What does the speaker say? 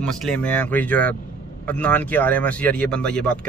मसले में है, कोई जो है अदनान के आ रहे हैं मैसेज, यार ये बंदा ये बात।